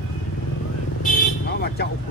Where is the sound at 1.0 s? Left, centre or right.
Left.